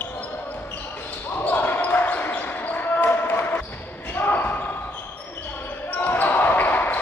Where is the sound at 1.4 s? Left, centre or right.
Left.